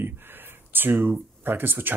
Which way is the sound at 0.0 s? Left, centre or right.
Right.